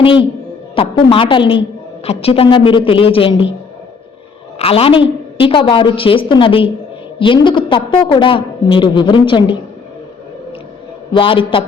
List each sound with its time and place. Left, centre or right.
0.0 s a man's voice: left
4.5 s a man's voice: left
11.1 s a man's voice: centre